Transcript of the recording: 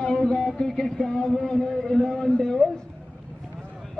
होगा क्रिकेट का, वो है 11 डेविल्स।